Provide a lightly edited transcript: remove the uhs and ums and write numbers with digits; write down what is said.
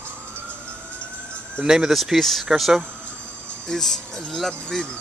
The name of this piece, Garceau? Is La Ville.